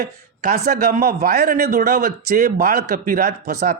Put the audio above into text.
કાંસા ગામમાં વાયર અને દોરડા વચ્ચે બાળ કપિરાજ ફસાતા.